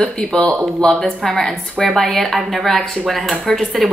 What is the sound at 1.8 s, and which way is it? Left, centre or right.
Speech, left.